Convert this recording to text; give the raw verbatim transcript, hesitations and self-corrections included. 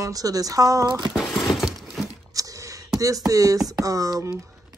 On to this haul. This is um.